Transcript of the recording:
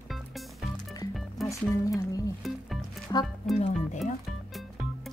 맛있는 향이 확 올라오는데요.